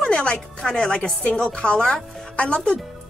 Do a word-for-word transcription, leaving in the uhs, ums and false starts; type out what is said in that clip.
When they're like kind of like a single color. I love the